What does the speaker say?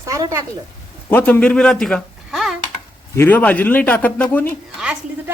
सारं टाकलं. कोथंबीर बी राहते का? हा. हिरव्या भाजीला नाही टाकत ना कोणी? असली तर.